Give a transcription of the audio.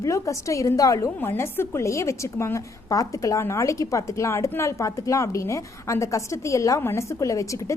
எவ்வளோ கஷ்டம் இருந்தாலும் மனசுக்குள்ளேயே வச்சுக்குவாங்க. பார்த்துக்கலாம், நாளைக்கு பார்த்துக்கலாம், அடுத்த நாள் பார்த்துக்கலாம் அப்படின்னு அந்த கஷ்டத்தை எல்லாம் மனசுக்குள்ளே வச்சுக்கிட்டு.